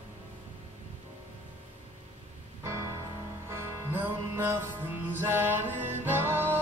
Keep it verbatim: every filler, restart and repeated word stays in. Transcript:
No, nothing's adding up.